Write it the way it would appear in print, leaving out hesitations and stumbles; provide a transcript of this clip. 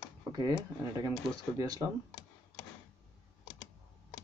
ওকে, এটাকে আমি ক্লোজ করে দিয়ে আসলাম।